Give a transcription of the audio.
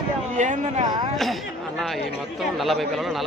అన్న, ఈ మొత్తం 40 పిల్లలు.